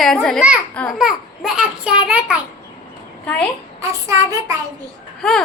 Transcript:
तयार झाले. काय? हा.